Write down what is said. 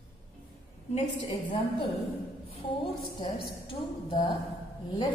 Next example, 4 steps to the left.